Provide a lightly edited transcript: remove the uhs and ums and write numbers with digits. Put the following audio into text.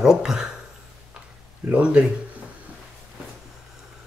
Ropa. Laundry.